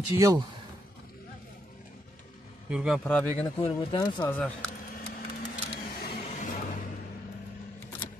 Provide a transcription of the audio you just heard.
Yil yurgan probegini ko'rib o'tamiz hozir.